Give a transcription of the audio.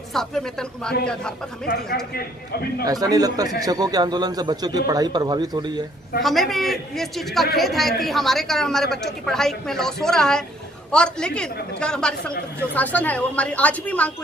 सातवें वेतनमान के आधार पर हमें दिया जाए। ऐसा नहीं लगता शिक्षकों के आंदोलन से बच्चों की पढ़ाई प्रभावित हो रही है? हमें भी इस चीज़ का खेद है कि हमारे कारण हमारे बच्चों की पढ़ाई में लॉस हो रहा है, और लेकिन हमारे जो शासन है वो हमारी आज भी मांग।